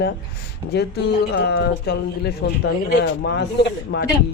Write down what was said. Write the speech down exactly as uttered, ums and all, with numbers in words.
যেহেতু চলন বিলের সন্তান, হ্যাঁ, মাছ মাটি।